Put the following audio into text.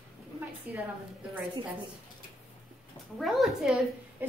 You might see that on the rice test. Relative is